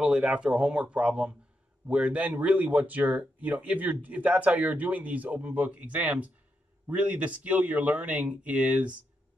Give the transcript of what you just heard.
It after a homework problem, where then really what you're, you know, if that's how you're doing these open book exams, really the skill you're learning is